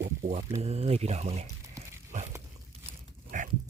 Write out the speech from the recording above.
อวบๆ เลยพี่น้อง เบิ่งนี่ มา นั่น